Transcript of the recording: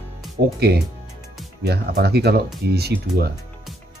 Oke ya, apalagi kalau diisi dua.